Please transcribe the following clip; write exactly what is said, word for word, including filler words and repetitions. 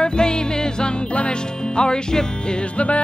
Fame is unblemished, our ship is the best.